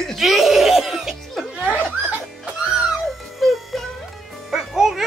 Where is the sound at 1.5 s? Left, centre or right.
Centre.